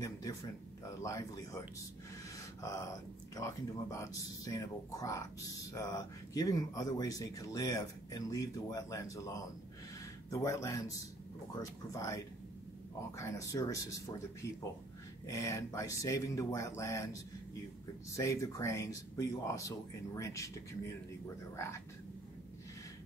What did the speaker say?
Them different livelihoods, talking to them about sustainable crops, giving them other ways they could live and leave the wetlands alone. The wetlands, of course, provide all kind of services for the people. And by saving the wetlands, you could save the cranes, but you also enrich the community where they're at.